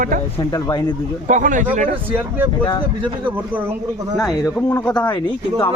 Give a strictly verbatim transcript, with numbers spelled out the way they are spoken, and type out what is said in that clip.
Central বাহিনী দুজন। কখন হয়েছিল এটা? সিআরপিএফ বলছে বিজেপিকে ভোট করো, এরকম কোনো কথা? না, এরকম কোনো কথা হয়নি, কিন্তু।